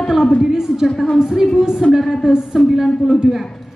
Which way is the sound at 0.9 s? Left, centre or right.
Centre.